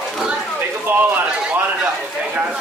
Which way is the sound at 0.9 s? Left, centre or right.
Right.